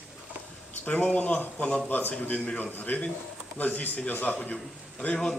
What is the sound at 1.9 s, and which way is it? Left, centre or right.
Speech, left.